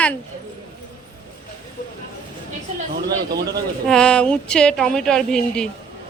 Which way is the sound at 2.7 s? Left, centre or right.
Right.